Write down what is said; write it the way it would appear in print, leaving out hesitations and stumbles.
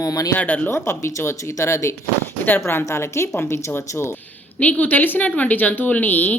Money ఆర్డర్లో పంపించవచ్చు, ఇతర ప్రాంతాలకి పంపించవచ్చు. నీకు తెలిసినటువంటి జంతువుల్ని.